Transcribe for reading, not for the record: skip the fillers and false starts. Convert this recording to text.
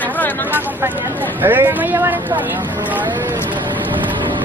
No hay problema, acompañarte. Déjame llevar esto allí.